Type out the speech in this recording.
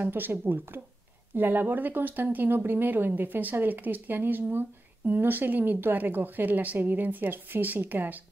Santo Sepulcro. La labor de Constantino I en defensa del cristianismo no se limitó a recoger las evidencias físicas.